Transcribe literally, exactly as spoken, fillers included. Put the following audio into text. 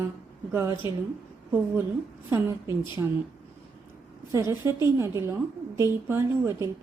గాజులు, పువ్వులు సమర్పించాము. సరస్వతి నదిలో దీపాలు వదిలి.